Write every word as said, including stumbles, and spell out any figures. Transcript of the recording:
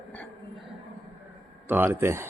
તો આ રીતે.